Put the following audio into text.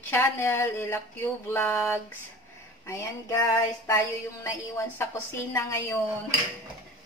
Channel, Ella Q Vlogs. Ayan guys, tayo yung naiwan sa kusina ngayon.